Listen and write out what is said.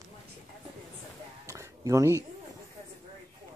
You gonna eat?